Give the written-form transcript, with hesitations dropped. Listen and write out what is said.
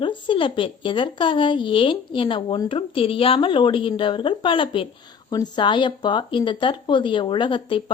சில பேர், எதற்காக ஏன் என ஒன்றும் தெரியாமல் ஓடுகின்றவர்கள் பல பேர். உன் சாயப்பா இந்த தற்போதைய உலகத்தை